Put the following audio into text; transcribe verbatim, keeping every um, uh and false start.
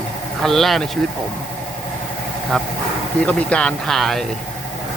คันแรกในชีวิตผม ครับ ที่ก็มีการถ่าย